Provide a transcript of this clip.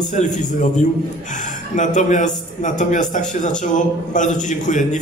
Selfie zrobił. Natomiast tak się zaczęło. Bardzo Ci dziękuję. Nie